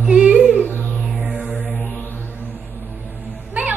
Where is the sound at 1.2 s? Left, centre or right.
Right.